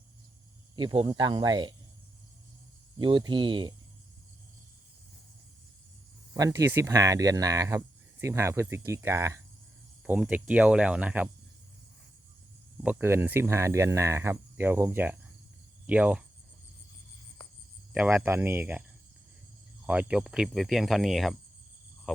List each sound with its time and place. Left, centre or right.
0.8 s speech: centre
3.0 s speech: centre
6.3 s speech: centre
12.8 s speech: centre
17.9 s speech: centre
19.9 s speech: centre